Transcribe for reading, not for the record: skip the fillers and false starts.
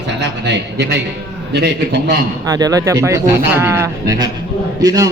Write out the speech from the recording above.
ษาลาวก็ได้ อยากได้เป็นของน้อง เดี๋ยวเราจะไปบูชา เป็นภาษาลาวนี่นะครับ พี่น้อง